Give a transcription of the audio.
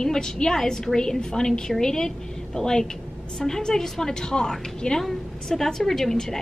Which, yeah, is great and fun and curated, but like sometimes I just want to talk, you know? So that's what we're doing today.